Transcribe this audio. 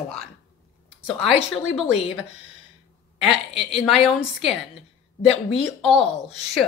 on. So I truly believe in my own skin that we all should.